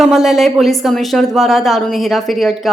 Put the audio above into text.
અમલને લઈ police commissioner દ્વારા દારૂની હેરાફેરી અટકાવવા.